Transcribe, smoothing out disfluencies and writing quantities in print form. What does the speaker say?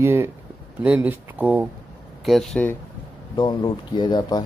ये प्लेलिस्ट को कैसे डाउनलोड किया जाता है।